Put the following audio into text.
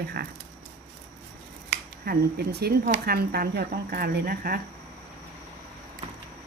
ค่ะ หั่นเป็นชิ้นพอคำตามที่เราต้องการเลยนะคะ